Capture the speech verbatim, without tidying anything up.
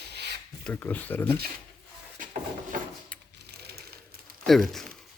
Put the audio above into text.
Da gösterelim. Evet.